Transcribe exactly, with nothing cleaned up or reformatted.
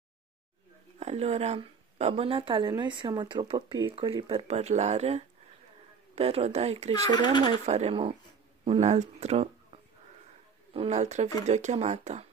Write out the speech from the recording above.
Allora, Babbo Natale, noi siamo troppo piccoli per parlare, però dai, cresceremo e faremo un altro, un'altra videochiamata.